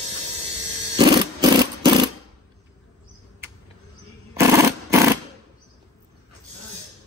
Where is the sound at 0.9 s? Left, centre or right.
Centre.